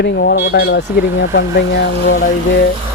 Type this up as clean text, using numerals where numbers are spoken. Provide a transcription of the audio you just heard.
நீங்கள் ஓலை கொட்டாயில் வசிக்கிறீங்க, பண்ணுறீங்க, உங்களோட இது.